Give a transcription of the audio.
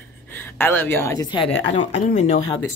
I love y'all. I just had to, I don't even know how this